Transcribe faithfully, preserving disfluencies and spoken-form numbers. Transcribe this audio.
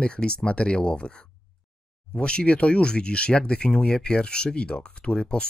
List materiałowych. Właściwie to już widzisz, jak definiuję pierwszy widok, który.